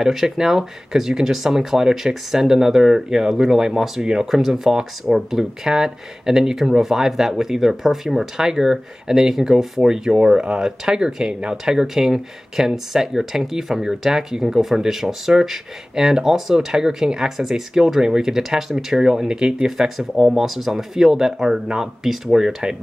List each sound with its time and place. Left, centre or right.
0.0 s speech: centre